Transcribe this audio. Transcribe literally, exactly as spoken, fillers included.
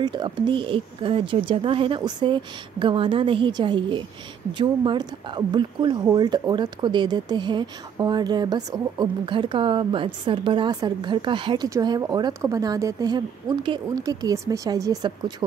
अपनी एक जो जगह है ना, उसे गंवाना नहीं चाहिए। जो मर्द बिल्कुल होल्ड औरत को दे देते हैं और बस घर का सरबराह, सर घर का हेड जो है वो औरत को बना देते हैं, उनके उनके केस में शायद ये सब कुछ हो।